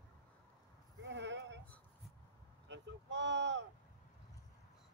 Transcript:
That's so far.